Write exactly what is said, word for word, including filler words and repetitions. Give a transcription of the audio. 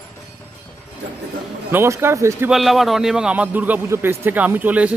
নমস্কার, ফেস্টিভ্যাল লাভার রনি এবং আমার দুর্গাপুজো পেজ থেকে আমি চলে এসেছি।